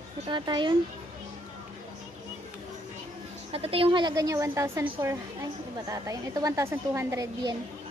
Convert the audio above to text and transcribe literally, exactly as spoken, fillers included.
Ito ata yun. At ito yung halaga niya, one thousand four hundred. Ay, iba tata yun. Ito one thousand two hundred yen.